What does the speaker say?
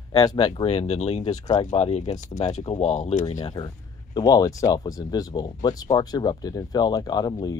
Azmet grinned and leaned his crag body against the magical wall, leering at her. The wall itself was invisible, but sparks erupted and fell like autumn leaves.